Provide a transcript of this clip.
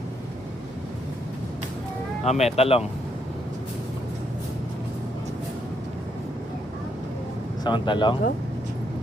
Ame, talong. Saan talong? Go.